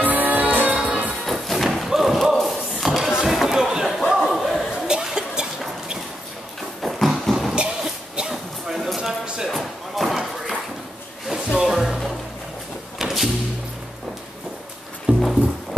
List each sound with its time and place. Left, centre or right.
0.0 s music: right
1.2 s music: centre
2.4 s a sound: centre
4.8 s cough: centre
6.8 s a sound: centre
7.5 s a sound: centre
9.5 s slam: centre
11.2 s music: centre
13.0 s music: centre
15.1 s music: right